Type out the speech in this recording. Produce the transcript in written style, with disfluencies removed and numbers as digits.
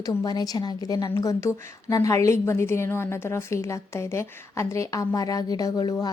ತುಂಬಾ ಚೆನ್ನಾಗಿದೆ. ನನಗಂತೂ ನಾನು ಹಳ್ಳಿಗೆ ಬಂದಿದ್ದೀನೇನೋ ಅನ್ನೋ ಥರ ಫೀಲ್ ಆಗ್ತಾಯಿದೆ. ಅಂದರೆ ಆ ಮರ ಗಿಡಗಳು.